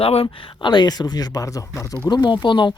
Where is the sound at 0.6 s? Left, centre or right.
Left.